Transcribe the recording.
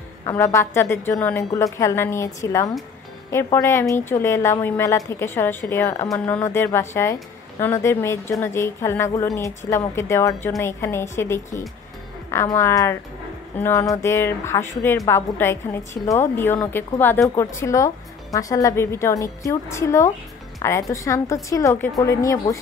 আমরা বাচ্চাদের জন্য অনেকগুলো খেলনা নিয়েছিলাম। এরপরে আমি চলে এলাম ওই মেলা থেকে সরাসরি আমার ননদের বাসায়। ননদের মেয়ের জন্য যেই খেলনাগুলো নিয়েছিলাম ওকে দেওয়ার জন্য এখানে এসে দেখি আমার ননদের ভাসুরের বাবুটা এখানে ছিল। লিওন ওকে খুব আদর করছিল। মাশাআল্লাহ, বেবিটা অনেক কিউট ছিল আর এত শান্ত ছিল, ওকে কোলে নিয়ে বসে।